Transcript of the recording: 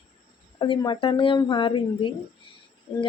అది మటన్గా మారింది. ఇంకా.